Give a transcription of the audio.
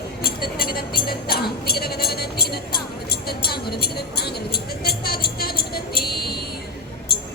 തിത്തത്തകതത്തികതത്താം തികതകതകതത്തികതത്താം തിത്തത്താങ്കുര തികതത്താങ്കുര തിത്തത്തത്താ തിത്താ.